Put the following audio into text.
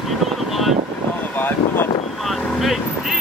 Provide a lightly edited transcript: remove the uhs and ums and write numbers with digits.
You know the vibe. You know the vibe. Come on. Come on. Hey,